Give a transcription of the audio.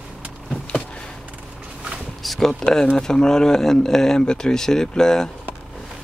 It's got AM FM radio and a MP3 CD player.